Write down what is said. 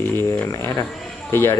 Mẻ rồi. Thì giờ.